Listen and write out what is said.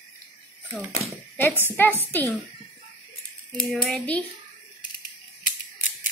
So, let's testing. Are you ready?